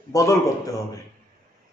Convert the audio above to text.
বদল করতে হবে।